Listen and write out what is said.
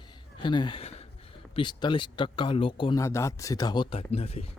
એને 45% લોકોના દાંત સીધા હોતા જ નથી.